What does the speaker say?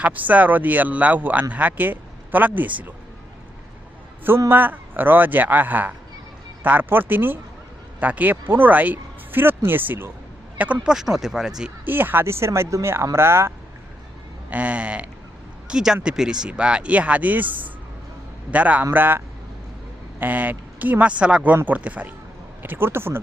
হাফসা রদিয়াল্লাহু আনহাকে তলাক দিয়েছিল। সুম্মা রজা আহা, তারপর তিনি তাকে পুনরায় ফেরত নিয়েছিল। এখন প্রশ্ন হতে পারে যে এই হাদিসের মাধ্যমে আমরা কি জানতে পেরেছি বা এই হাদিস দ্বারা আমরা কি মাসালা গ্রহণ করতে পারি, এটি গুরুত্বপূর্ণ।